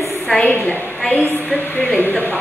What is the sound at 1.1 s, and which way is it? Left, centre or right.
A woman's voice, left.